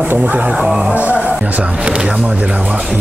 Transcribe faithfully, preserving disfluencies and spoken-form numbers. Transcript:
と思ってはると思います。皆さん、山寺は。